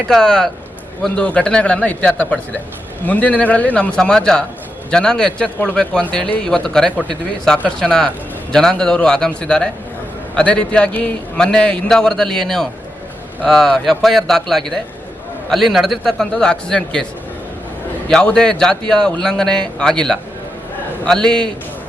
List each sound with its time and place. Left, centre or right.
0.1 s a man's voice: centre
18.1 s a man's voice: centre